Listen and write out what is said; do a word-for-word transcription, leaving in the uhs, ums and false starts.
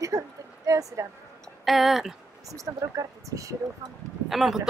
Tak já si dám. Eh, no. Myslím, že tam budou karty, což doufám. Já mám.